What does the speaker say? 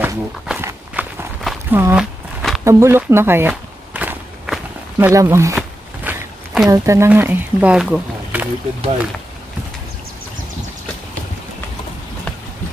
Bago. Ah, nabulok na kaya? Malamang. Kaya na nga eh, bago. Donated by.